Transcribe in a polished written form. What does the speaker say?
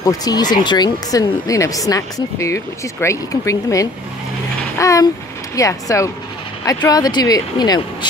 Butties and drinks and, you know, snacks and food, which is great. You can bring them in. Yeah, so I'd rather do it, you know,